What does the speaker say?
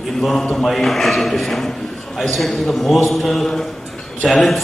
In one of my presentation, I said that the most challenge.